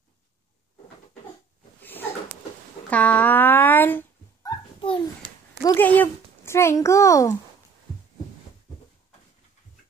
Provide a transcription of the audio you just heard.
Carl! Go get your train, go!